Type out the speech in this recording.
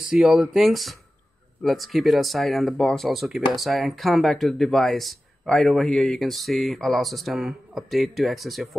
See all the things. Let's keep it aside, and the box also keep it aside, and come back to the device. Right over here you can see allow system update to access your phone.